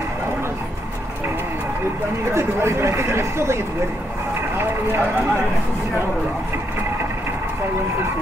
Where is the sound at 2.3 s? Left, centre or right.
Right.